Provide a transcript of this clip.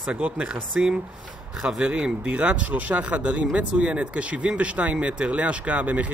פסגות נכסים. חברים, דירת 3 חדרים מצוינת, כ-72 מטר להשקעה במחיר.